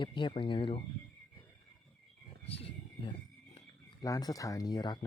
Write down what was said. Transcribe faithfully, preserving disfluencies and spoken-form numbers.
งียบๆไปไงไม่รู้ เนี่ย ร้านสถานีรัก